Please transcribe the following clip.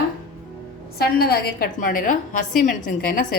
ಸಣ್ಣದಾಗಿ ಕಟ್ ಮಾಡಿರೋ ಹಸಿ ಮೆಣಸಿನ್ಕಾಯಿನ.